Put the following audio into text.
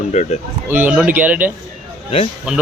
100. 120 carrot.